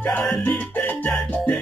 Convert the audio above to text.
Cali.